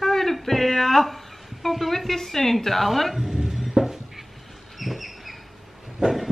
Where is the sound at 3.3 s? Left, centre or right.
Centre.